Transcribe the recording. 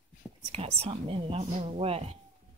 It's got something in it. I don't remember what.